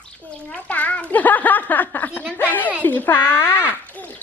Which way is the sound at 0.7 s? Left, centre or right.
Left.